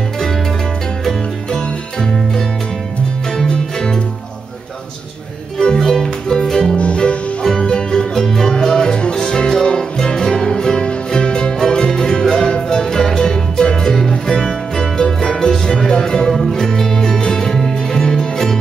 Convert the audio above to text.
Other dancers may be on the floor, but my eyes will see only you. Only you have that magic technique. When we sway, I go weak.